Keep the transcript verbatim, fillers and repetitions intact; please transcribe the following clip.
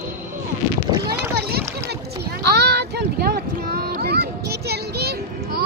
उन्होंने बोले इत्थे मच्छियां। आ इत्थे होंदियां मच्छियां। अग्गे चल गए।